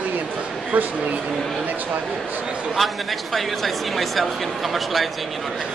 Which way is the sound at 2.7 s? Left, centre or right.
Centre.